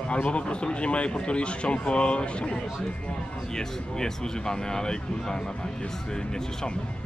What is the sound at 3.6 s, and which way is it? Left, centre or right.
Speech, centre.